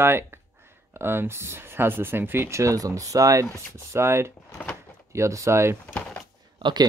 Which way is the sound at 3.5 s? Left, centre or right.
Right.